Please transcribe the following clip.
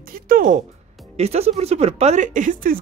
Está súper, súper padre este.